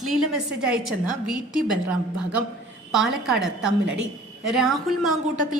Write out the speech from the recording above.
അശ്ലീല message അയച്ചെന്ന് VT Balram വിഭാഗം. പാലക്കാട് തമ്മിലടി. രാഹുൽ മാങ്കൂട്ടത്തിൽ.